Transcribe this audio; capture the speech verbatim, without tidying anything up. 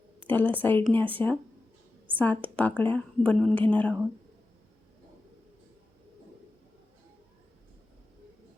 त्याला साईडने अशा सात पाकळ्या बनवून घेणार आहोत.